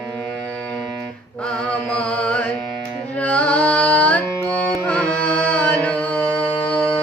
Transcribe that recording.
আমার রাত পোহালো।